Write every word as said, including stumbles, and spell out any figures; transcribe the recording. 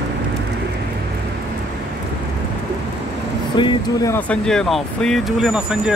Free Julian Assange, free Julian Assange.